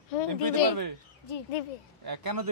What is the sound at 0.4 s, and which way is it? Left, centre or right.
Speech, right.